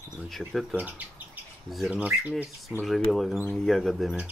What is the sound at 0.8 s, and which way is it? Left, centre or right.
Bird, right.